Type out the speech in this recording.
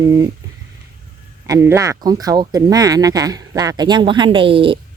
อันรากของเขาขึ้นมานะคะรากก็ยังบ่ทันได้